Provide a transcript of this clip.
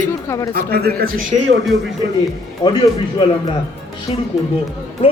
প্রচুর খাবারের স্টল। আপনাদের কাছে সেই অডিও ভিজুয়াল আমরা শুরু করব।